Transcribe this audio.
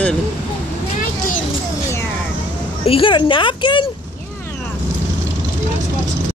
Napkin here. You got a napkin? Yeah.